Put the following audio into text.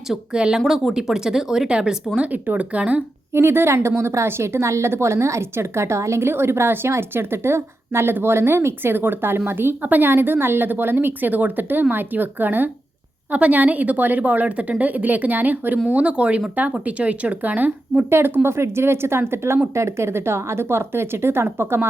ചുക്ക് എല്ലാം കൂടെ കൂട്ടി പൊടിച്ചത് 1 ടേബിൾ സ്പൂണ് ഇട്ട് കൊടുക്കുകയാണ്. ഇനി ഇത് 2-3 പ്രാവശ്യമായിട്ട് നല്ലതുപോലെ ഒന്ന് അരിച്ചെടുക്കുക കേട്ടോ. അല്ലെങ്കിൽ ഒരു പ്രാവശ്യം അരിച്ചെടുത്തിട്ട് നല്ലതുപോലെ ഒന്ന് മിക്സ് ചെയ്ത് കൊടുത്താലും മതി. അപ്പോൾ ഞാനിത് നല്ലതുപോലെ ഒന്ന് മിക്സ് ചെയ്ത് കൊടുത്തിട്ട് മാറ്റി വെക്കുകയാണ്. അപ്പോൾ ഞാൻ ഇതുപോലൊരു ബൗൾ എടുത്തിട്ടുണ്ട്. ഇതിലേക്ക് ഞാൻ ഒരു 3 കോഴിമുട്ട പൊട്ടിച്ചൊഴിച്ച് കൊടുക്കുകയാണ്. മുട്ട എടുക്കുമ്പോൾ ഫ്രിഡ്ജിൽ വെച്ച് തണുത്തിട്ടുള്ള മുട്ട എടുക്കരുത് കേട്ടോ. അത് പുറത്ത് വെച്ചിട്ട് തണുപ്പൊക്കെ.